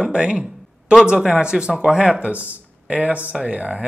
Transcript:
Também. Todas as alternativas estão corretas? Essa é a